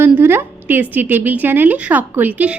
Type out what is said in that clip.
বন্ধুরা, tasty table চ্যানেলে সকলকে।